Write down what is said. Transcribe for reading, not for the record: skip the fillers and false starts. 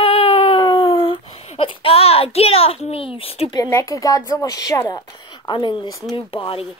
Get off me, you stupid Mechagodzilla. Shut up. I'm in this new body.